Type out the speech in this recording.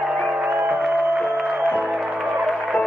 (no speech)